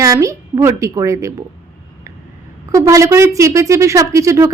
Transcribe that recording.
আমি ভর্তি করে দেব। খুব ভালো করে চেপে চেপে সব কিছু।